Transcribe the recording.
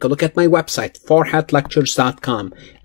A look at my website, farhatlectures.com.